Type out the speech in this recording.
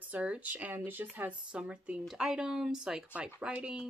Search, and it just has summer themed items like bike riding.